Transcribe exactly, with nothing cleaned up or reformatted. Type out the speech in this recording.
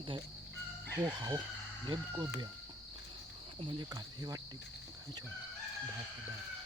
แต่ ภูเขาเดี๋ยวกลัวเบี่ยง เอาบรรยากาศที่วัดดิให้ชมสบายสบาย.